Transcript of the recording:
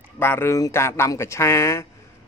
បាទរឿងការដាំកឆា។